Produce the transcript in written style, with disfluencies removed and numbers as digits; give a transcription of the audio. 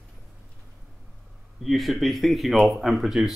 You should be thinking of and producing.